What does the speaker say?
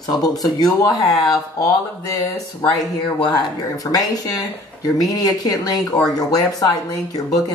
So boom, so you will have all of this right here. We'll have your information, your media kit link or your website link, your booking.